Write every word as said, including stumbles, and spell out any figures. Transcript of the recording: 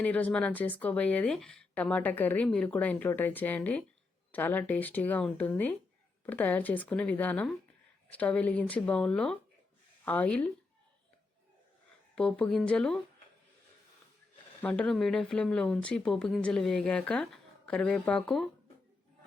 ఈరోజు మనం చేసుకోబోయేది టమాటా కర్రీ. మీరు కూడా ఇంట్లో ట్రై చేయండి, చాలా టేస్టీగా ఉంటుంది. ఇప్పుడు తయారు చేసుకునే విధానం: స్టవ్ వెలిగించి బౌల్లో ఆయిల్, పోపు గింజలు, మంటను మీడియం ఫ్లేమ్లో ఉంచి పోపు గింజలు వేగాక కరివేపాకు.